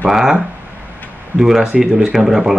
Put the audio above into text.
Durasi tuliskan berapa.